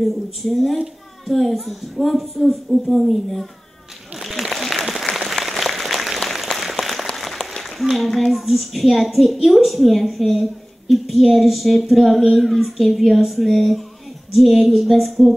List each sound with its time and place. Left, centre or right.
0.0 s a woman's voice: centre
4.2 s applause: centre
7.4 s a sound: centre
7.9 s a woman's voice: centre